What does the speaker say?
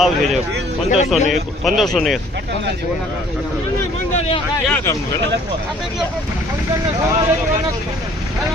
ભાવ છે 1501, 1501. ક્યાં ગામનું?